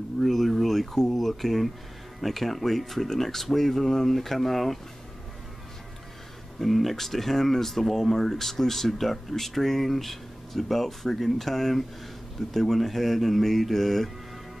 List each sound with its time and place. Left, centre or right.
0.2 s a sound: centre
1.1 s speech: centre
6.6 s speech: centre